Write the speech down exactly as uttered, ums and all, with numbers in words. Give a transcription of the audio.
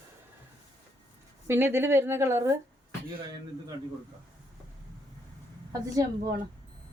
പിന്നെ ഇതിൽ വരുന്ന കളറ് ഈ റയൻ ഇത് കാട്ടി കൊടുക്കാം. അത് ജമ്പുവാണ്.